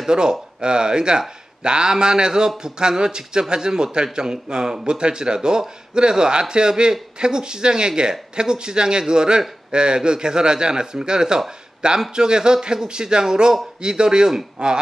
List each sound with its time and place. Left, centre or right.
0.1 s speech: right